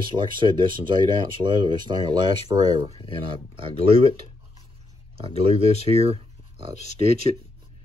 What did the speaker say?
Like I said, this one's 8-ounce leather. This thing will last forever. And I glue it. I glue this here. I stitch it.